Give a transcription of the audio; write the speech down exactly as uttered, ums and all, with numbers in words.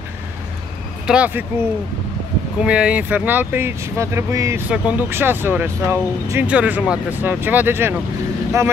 Traficul, cum e infernal pe aici, va trebui să conduc șase ore sau cinci ore jumate sau ceva de genul. Am